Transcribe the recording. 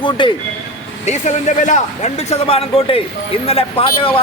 കൂട്ടി, ഡീസലിന്റെ വില 2% കൂട്ടി. ഇന്നലെ പാചക